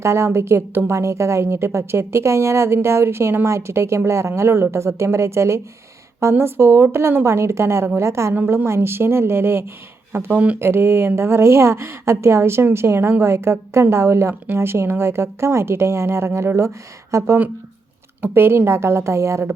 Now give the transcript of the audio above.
കാലാകുമ്പോഴേക്കും എത്തും പണിയൊക്കെ കഴിഞ്ഞിട്ട്. പക്ഷേ എത്തിക്കഴിഞ്ഞാൽ അതിന്റെ ആ ഒരു ക്ഷീണം മാറ്റിയിട്ടൊക്കെ നമ്മൾ ഇറങ്ങലുള്ളൂ കേട്ടോ. സത്യം പറയുക വന്ന സ്പോട്ടിലൊന്നും പണിയെടുക്കാൻ ഇറങ്ങൂല. കാരണം നമ്മൾ മനുഷ്യനല്ലേ അല്ലേ. അപ്പം ഒരു എന്താ പറയുക, അത്യാവശ്യം ക്ഷീണം കുഴക്കമൊക്കെ ഉണ്ടാവുമല്ലോ. ആ ക്ഷീണം കുഴക്കമൊക്കെ മാറ്റിയിട്ടേ ഞാൻ ഇറങ്ങലുള്ളൂ. അപ്പം ഉപ്പേരി ഉണ്ടാക്കാനുള്ള തയ്യാറെടുപ്പ്.